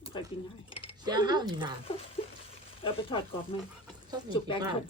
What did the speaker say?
ค่อยกินง่าย เสียเฮานี่นะ เอาไปทอดกรอบไหม ชุบแป้งทอด